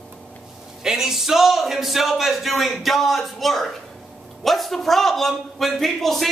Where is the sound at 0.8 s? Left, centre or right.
Centre.